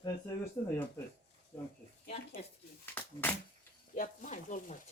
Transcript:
Pense versene yan kes. Yan kes. Yan keskin. Yapmayınca olmaz.